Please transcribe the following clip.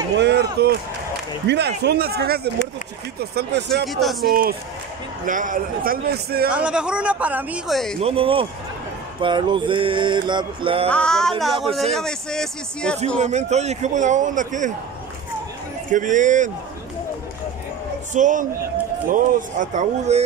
Muertos. Mira, son las cajas de muertos chiquitos. Tal vez sea por Chiquitos, sí. los... Tal vez sea... A lo mejor una para mí, güey. No, no, no. Para los de la guardería ABC, sí es cierto. Posiblemente. Oye, qué buena onda, qué bien. Son los ataúdes.